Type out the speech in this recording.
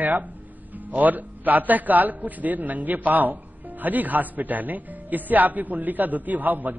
आप और प्रातःकाल कुछ देर नंगे पांव हरी घास पे टहलें, इससे आपकी कुंडली का द्वितीय भाव।